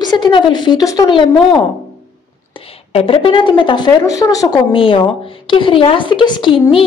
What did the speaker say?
Την αδελφή του στον λαιμό. Έπρεπε να τη μεταφέρουν στο νοσοκομείο και χρειάστηκε σκηνή.